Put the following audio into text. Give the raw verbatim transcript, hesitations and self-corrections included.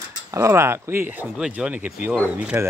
Allora, qui sono due giorni che piove, mica.